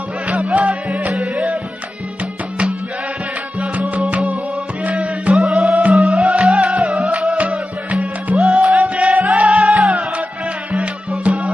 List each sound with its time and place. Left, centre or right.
0.3 s music: right
3.7 s music: right
5.2 s music: centre